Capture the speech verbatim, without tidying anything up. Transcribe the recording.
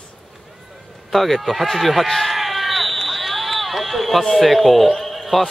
ターゲットはちじゅうはち。パス成功。ファース